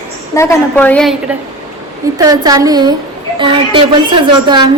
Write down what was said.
नका ना पळूया इकडे. इथं चालू आहे, टेबल सजवतो आम्ही.